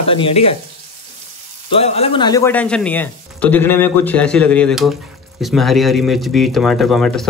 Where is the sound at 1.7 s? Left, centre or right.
Left.